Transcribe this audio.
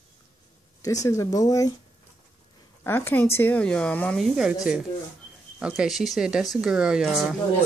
This is a boy? I can't tell, y'all. Mommy, you gotta tell. Okay, she said that's a girl, y'all.